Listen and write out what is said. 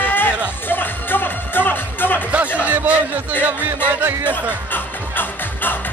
Come on, come on, come on, come on. Zawsze się boję, że to ja wiem, ale tak jestem.